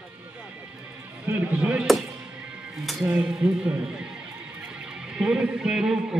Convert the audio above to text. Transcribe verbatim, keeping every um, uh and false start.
Ser Grześ i ser Bufer. Który z serów?